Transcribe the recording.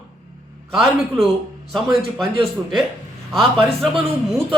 కార్మికులు సంబంధించి పనిచేస్తుంటే ఆ పరిశ్రమను మూత.